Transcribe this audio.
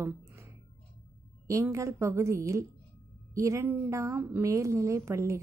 எங்கள் பகுதியில் இரண்டாம் மேல்நிலைப் பள்ளிகள்.